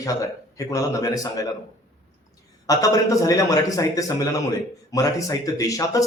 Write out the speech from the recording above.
विख्यात आहे हे कुणाला नव्याने सांगायला नको. आतापर्यंत झालेल्या मराठी साहित्य संमेलनामुळे मराठी साहित्य देशातच.